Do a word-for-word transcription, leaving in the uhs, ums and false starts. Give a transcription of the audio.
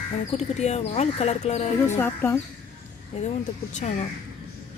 அந்த குட்டி குட்டியாக வால் கலர் கலராக ஏதோ சாப்பிட்டான். ஏதோ ஒன்று பிடிச்சானா.